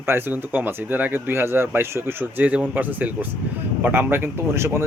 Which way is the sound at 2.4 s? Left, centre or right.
Right.